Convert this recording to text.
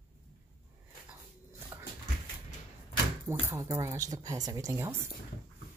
One car garage, look past everything else.